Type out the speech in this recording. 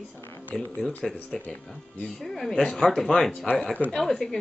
It looks like a stick egg, huh? Sure, I mean, that's hard to find. I couldn't find. I was thinking.